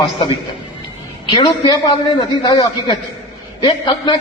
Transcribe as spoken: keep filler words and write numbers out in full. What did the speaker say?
વાસ્તવિકતા. ખેડૂત બે પારણે નથી થયો, હકીકત છે. એક કલ્પના.